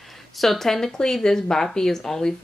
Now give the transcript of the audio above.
So technically this Boppy is only